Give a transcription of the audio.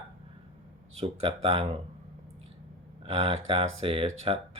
sukataṃ ākāse